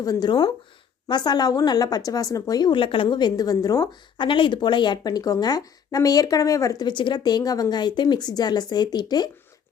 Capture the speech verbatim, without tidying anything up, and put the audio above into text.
வந்துடும். மசாலாவும் நல்லா பச்சை வாசனை போய் உருளைக்கிழங்கும் வெந்து வந்துடும். அதனால் இது போல் ஆட் பண்ணிக்கோங்க. நம்ம ஏற்கனவே வறுத்து வச்சுக்கிற தேங்காய் வெங்காயத்தை மிக்ஸி ஜாரில் சேர்த்திட்டு.